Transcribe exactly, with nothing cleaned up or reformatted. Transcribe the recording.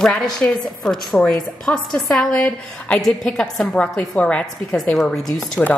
Radishes for Troy's pasta salad. I did pick up some broccoli florets because they were reduced to a dollar.